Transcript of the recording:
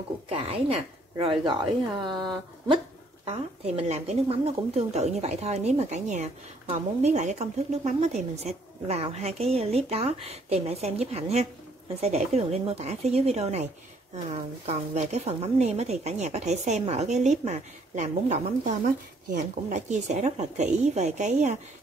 Củ cải nè, rồi gỏi mít. Đó, thì mình làm cái nước mắm nó cũng tương tự như vậy thôi. Nếu mà cả nhà muốn biết lại cái công thức nước mắm thì mình sẽ vào hai cái clip đó tìm lại xem giúp Hạnh ha. Mình sẽ để cái đường link mô tả phía dưới video này. Còn về cái phần mắm nêm thì cả nhà có thể xem ở cái clip mà làm bún đậu mắm tôm á, thì Hạnh cũng đã chia sẻ rất là kỹ về cái.